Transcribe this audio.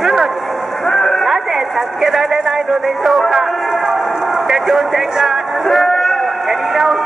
るのに、なぜ助けられないのでしょうか。北朝鮮がやり直。